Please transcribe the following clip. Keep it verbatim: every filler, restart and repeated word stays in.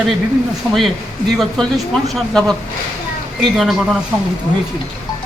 বিভিন্ন সময়ে দীর্ঘ চল্লিশ পঞ্চাশ যাবৎ এই ধরনের ঘটনা সংঘটিত হয়েছিল।